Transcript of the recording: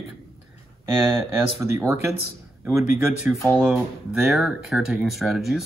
And as for the orchids, it would be good to follow their caretaking strategies.